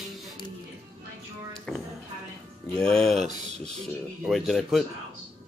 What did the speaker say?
Yes, sister. Oh, wait, did I put?